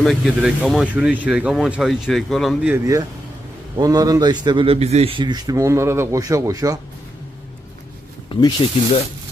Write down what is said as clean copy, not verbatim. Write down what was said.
Yemek yedirek, aman şunu içirek, aman çay içirek falan diye diye. Onların da işte böyle bize işi düştü mü onlara da koşa koşa bir şekilde.